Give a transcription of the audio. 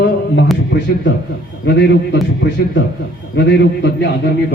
महाप्रसिद्ध हृदयरोग तज्ञ आदरणीय.